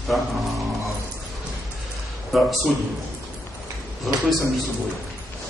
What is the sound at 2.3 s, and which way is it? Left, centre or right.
Speech, centre.